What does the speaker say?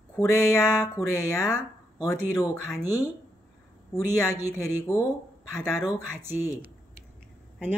고래야 고래야 어디로 가니? 우리 아기 데리고 바다로 가지.